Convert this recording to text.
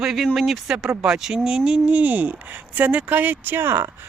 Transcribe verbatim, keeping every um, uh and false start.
Він мені все пробачить. Ні, ні, ні. Це не каяття.